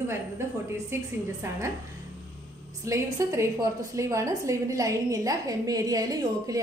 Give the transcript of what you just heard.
വരുന്നത് 46 ഇഞ്ചസ് ആണ്. Sleeves 3/4 sleeve ആണ്. സ്ലീവിന് ലൈനിങ് ഇല്ല. ഹെം ഏരിയയിൽ യോക്കിലെ.